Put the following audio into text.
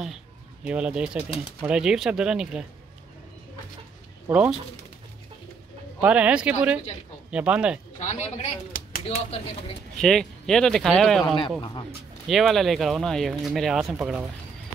ये वाला देख सकते हैं, बड़ा अजीब सा दरा निकला है। उड़ाऊँ पर हैं इसके पूरे या बंद है? ये तो दिखाया हुआ है आपको। ये वाला लेकर आओ ना, ये मेरे हाथ में पकड़ा हुआ है।